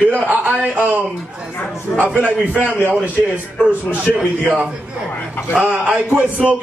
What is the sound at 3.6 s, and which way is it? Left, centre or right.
Speech, right.